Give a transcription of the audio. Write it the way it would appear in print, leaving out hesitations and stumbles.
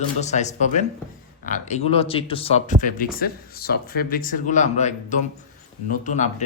পর্যন্ত সাইজ পাবেন। আর এগুলো হচ্ছে একটু সফট ফেব্রিক্সেরগুলো আমরা একদম নতুন আপডেট।